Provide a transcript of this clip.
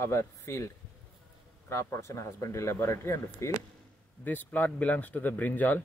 Our field, crop production and husbandry laboratory and field. This plot belongs to the brinjal.